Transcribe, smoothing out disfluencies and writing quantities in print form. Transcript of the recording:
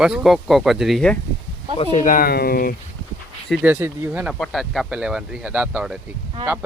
પછી કોક કોક જ રહી હે. પછી ત્યાં સીધે સીધી હે ને પટ્ટા જ કાપે લેવાની રહી દાંતરડેથી. કાપે.